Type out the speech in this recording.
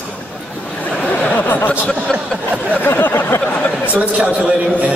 So it's calculating.